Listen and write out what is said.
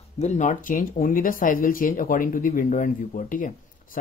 Will not change, only the size will change according to the window and viewport, ठीक है।